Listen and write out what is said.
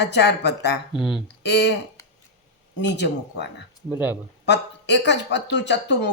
આ ચાર પત્તા એ નીચે મૂકવાના. બરાબર. એક જ પત્તું ચત્તું.